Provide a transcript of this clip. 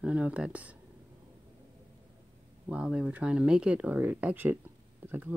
I don't know if that's while they were trying to make it or etch it. It's like a